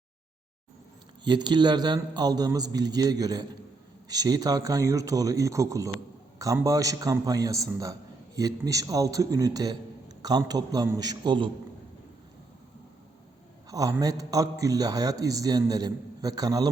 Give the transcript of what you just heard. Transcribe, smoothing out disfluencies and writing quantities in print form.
Yetkililerden aldığımız bilgiye göre Şehit Hakan Yurtoğlu İlkokulu kan bağışı kampanyasında 76 ünite kan toplanmış olup Ahmet Akgül'le Hayat İzleyenlerim ve kanalım.